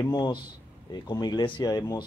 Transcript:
Como iglesia hemos